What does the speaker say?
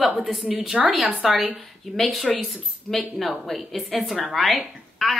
Up with this new journey I'm starting, you make sure you it's Instagram, right? I